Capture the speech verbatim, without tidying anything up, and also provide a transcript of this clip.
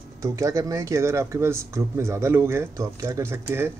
तो क्या करना है कि अगर आपके पास ग्रुप में ज़्यादा लोग हैं तो आप क्या कर सकते हैं।